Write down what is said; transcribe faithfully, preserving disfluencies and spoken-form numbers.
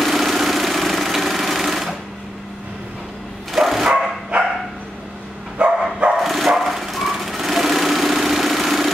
(no speech)